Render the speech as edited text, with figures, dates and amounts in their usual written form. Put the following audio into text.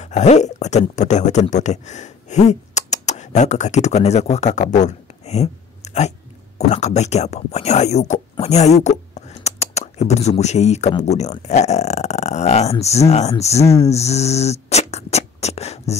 Hey, wacha nipotee, wacha nipotee. Hey, na haka kakitu kanaweza kuwa kakabol. Ai, kuna kabaiki hapa. Mwenyewe hayuko, mwenyewe hayuko. Hebu nizungushe hii kamguu nione. Ah, nz, nz, nz, chik, chik, chik.